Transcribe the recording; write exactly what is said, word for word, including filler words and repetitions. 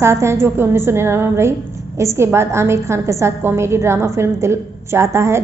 साथ हैं, जो कि उन्नीस सौ निन्यानवे में रही। इसके बाद आमिर खान के साथ comedy drama film दिल चाहता है।